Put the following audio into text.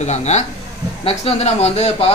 கொடுத்துருக்காங்க. நெக்ஸ்ட் வந்து நம்ம வந்து பவர்.